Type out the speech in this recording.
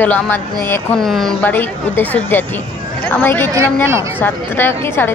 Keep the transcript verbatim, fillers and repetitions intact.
চলো, আমার এখন বাড়ির উদ্দেশ্যে যাচ্ছি। আমরা গেছিলাম জানো সাতটা কি সাড়ে।